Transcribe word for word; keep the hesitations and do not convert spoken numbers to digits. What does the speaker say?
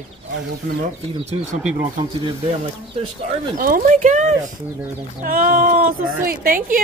I'll open them up, feed them too. Some people don't come to the other day. I'm like, they're starving. Oh my gosh. I got food and everything. Oh, so sweet. Thank you.